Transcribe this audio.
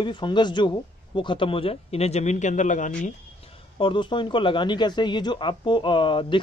भी फंगस जो हो वो ख़त्म हो जाए। इन्हें ज़मीन के अंदर लगानी है। और दोस्तों इनको लगानी कैसे, ये जो आपको दिख